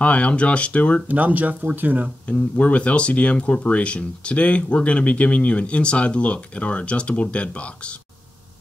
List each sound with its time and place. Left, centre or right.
0.0 s speech: left
1.0 s speech: right
2.2 s speech: left